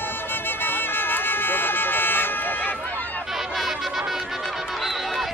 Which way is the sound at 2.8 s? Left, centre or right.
Left.